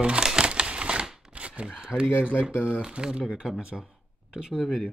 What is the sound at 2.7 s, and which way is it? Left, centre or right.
Speech, right.